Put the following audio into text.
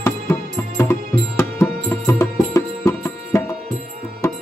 (no speech)